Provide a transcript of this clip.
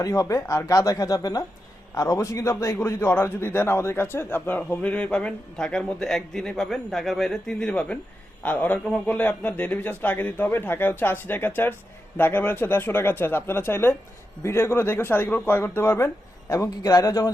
শাড়ি হবে আর গা দেখা যাবে না। আর অবশ্যই কিন্তু আপনার এগুলো যদি অর্ডার যদি দেন আমাদের কাছে, আপনার হোম ডেলিভারি পাবেন, ঢাকার মধ্যে একদিনে পাবেন, ঢাকার বাইরে 3 দিনে পাবেন। আর অর্ডার কনফার্ম করলে আপনার ডেলিভারি চার্জটা আগে দিতে হবে। ঢাকায় হচ্ছে 80 টাকা চার্জ, ঢাকার বাইরে হচ্ছে 150 টাকা চার্জ। আপনারা চাইলে ভিডিওগুলো দেখে শাড়িগুলো ক্রয় করতে পারবেন। এবং কি রাইডার যখন